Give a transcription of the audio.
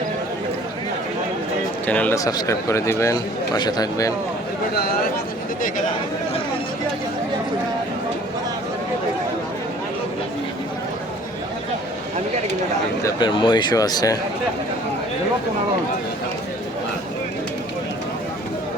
চ্যানেলটা সাবস্ক্রাইব করে দিবেন, পাশে থাকবেন। এদিক দিয়ে আপনার মহিষও আছে।